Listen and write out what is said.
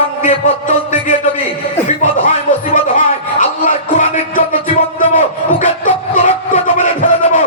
দিয়ে পথ চলতে গিয়ে যদি বিপদ হয়, মুসিবত হয়, আল্লাহর কোরআনের জন্য জীবন দেব, বুকের তপ্ত রক্ত জমিনে ফেলে দেবো।